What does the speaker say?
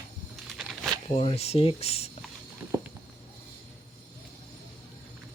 4, 6.